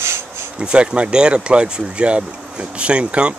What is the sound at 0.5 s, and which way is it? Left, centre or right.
Speech, right.